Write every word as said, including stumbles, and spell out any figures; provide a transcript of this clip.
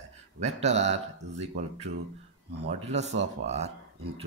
Vector r is equal to modulus of r into.